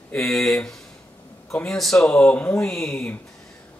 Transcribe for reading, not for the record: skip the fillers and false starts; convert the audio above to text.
Comienzo muy,